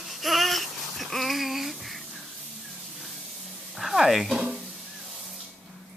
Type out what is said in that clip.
Hi.